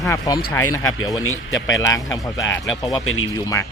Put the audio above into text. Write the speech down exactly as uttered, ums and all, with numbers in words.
ภาพพร้อมใช้นะครับ เดี๋ยววันนี้จะไปล้างทำความสะอาดแล้วเพราะว่าไปรีวิวมา